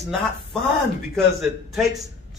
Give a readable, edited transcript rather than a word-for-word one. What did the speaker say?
Not fun because it takes